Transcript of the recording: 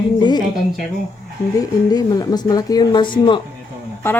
Hindi. Pagkatansya ko. Hindi. Mas malaki yun. Mas Ito na. Para.